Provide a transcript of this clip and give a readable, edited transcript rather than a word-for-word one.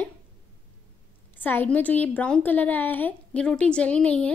Side में जो ये ब्राउन कलर आया है ये रोटी जली नहीं है।